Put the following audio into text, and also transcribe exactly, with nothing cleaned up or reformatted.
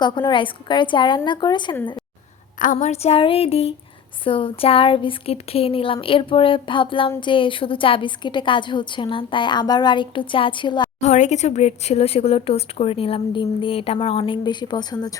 কখনো রাইস কুকারে চা রান্না করেছেন? আমার চা রেডি। সো চা আর বিস্কিট খেয়ে নিলাম। এরপরে ভাবলাম যে শুধু চা বিস্কিটে কাজ হচ্ছে না, তাই আবারও আরেকটু চা ছিল, ঘরে কিছু ব্রেড ছিল, সেগুলো টোস্ট করে নিলাম ডিম দিয়ে। এটা আমার অনেক বেশি পছন্দ।